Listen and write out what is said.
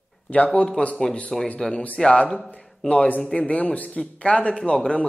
De acordo com as condições do enunciado, nós entendemos que cada quilograma